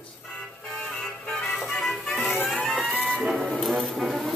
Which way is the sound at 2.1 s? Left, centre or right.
Left.